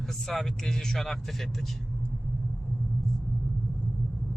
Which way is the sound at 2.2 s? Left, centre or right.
Centre.